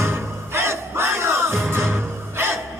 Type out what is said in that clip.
F マリノス。